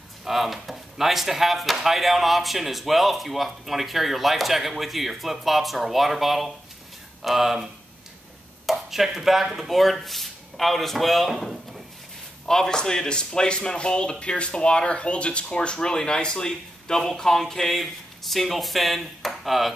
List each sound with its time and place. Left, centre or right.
0.2 s speech: centre
11.2 s drawer open or close: centre
12.4 s speech: centre